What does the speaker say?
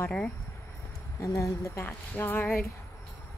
And then the backyard.